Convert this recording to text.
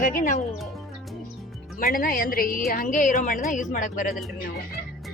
ಹಾಗಾಗಿ ನಾವು ಮಣ್ಣನ್ನ, ಅಂದ್ರೆ ಈ ಹಂಗೆ ಇರೋ ಮಣ್ಣನ್ನ ಯೂಸ್ ಮಾಡಕ್ ಬರೋದಿಲ್ರಿ ನಾವು.